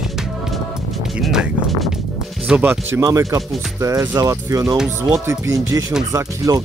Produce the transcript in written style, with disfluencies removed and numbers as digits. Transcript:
Innego. Zobaczcie, mamy kapustę załatwioną, złoty 50 za kilogram.